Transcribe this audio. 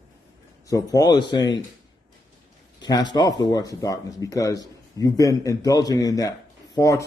So Paul is saying, cast off the works of darkness because you've been indulging in that far